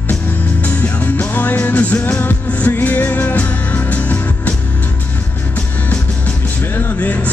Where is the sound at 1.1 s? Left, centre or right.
Left.